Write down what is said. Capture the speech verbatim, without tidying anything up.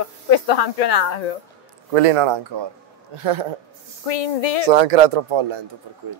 Questo campionato. Quelli non ancora. Quindi? Sono ancora troppo lento per quelli.